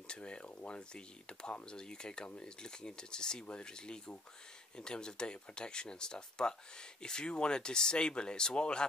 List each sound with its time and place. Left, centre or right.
0.1 s speech: centre